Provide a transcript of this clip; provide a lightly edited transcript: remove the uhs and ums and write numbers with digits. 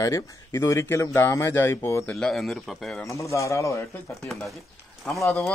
കാര്യം ഇതൊരിക്കലും ഡാമേജ് ആയി പോകത്തില്ല എന്നൊരു പ്രത്യേകത. നമ്മൾ ധാരാളമായിട്ട് ചട്ടി ഉണ്ടാക്കി നമ്മൾ അതുപോലെ.